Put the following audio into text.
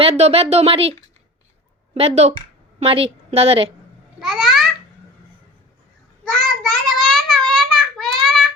বেদ দো, বেদ দো, মারি, বেদ দো, মারি দাদারে। দাদা, দাদা, দাদা।